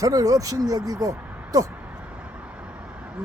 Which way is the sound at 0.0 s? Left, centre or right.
Right.